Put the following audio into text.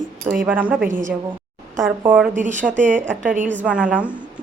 তো এবার আমরা বেরিয়ে যাব। তারপর দিদির সাথে একটা রিলস বানালাম।